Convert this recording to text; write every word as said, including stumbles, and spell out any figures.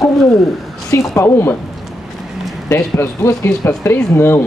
Como cinco para uma? dez para as duas, quinze para as três, não.